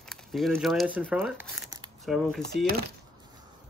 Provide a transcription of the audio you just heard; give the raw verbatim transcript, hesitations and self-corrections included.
You gonna join us in front so everyone can see you?